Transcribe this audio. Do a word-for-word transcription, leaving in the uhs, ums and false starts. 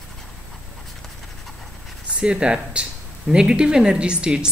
Say that negative energy states.